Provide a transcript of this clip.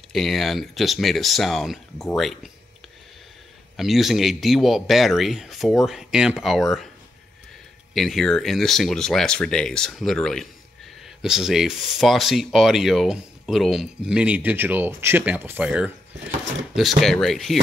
And just made it sound great. I'm using a DeWalt battery, 4 amp hour in here, and this thing will just last for days, literally. This is a Fosi Audio little mini digital chip amplifier. This guy right here.